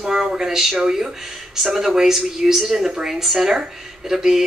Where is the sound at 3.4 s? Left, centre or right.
Centre.